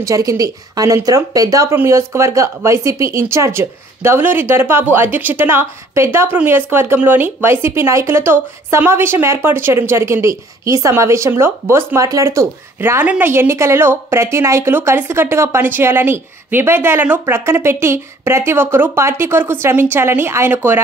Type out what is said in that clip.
జరిగింది. అనంతరం పెద్దాపురం నియోజకవర్గ వైసీపీ ఇన్ఛార్జ్ దవులూరి దొరబాబు అధ్యక్షతన పెద్దాపురం నియోజకవర్గంలోని వైసీపీ నాయకులతో సమావేశం ఏర్పాటు చేయడం జరిగింది. ఈ సమావేశంలో బోస్ మాట్లాడుతూ రానున్న ఎన్నికలలో ప్రతి నాయకులు కలిసికట్టుగా పనిచేయాలని, విభేదాలను ప్రక్కన పెట్టి ప్రతి ఒక్కరూ పార్టీ కొరకు శ్రమించాలని ఆయన కోరారు.